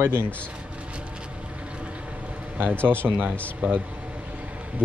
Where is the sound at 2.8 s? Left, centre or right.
Right.